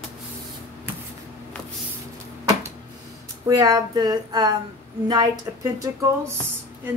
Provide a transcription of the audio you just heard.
We have the Knight of Pentacles in